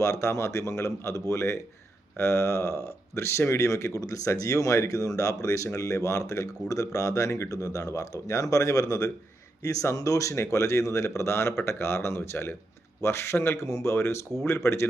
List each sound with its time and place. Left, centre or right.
0.0 s speech: left
7.5 s speech: left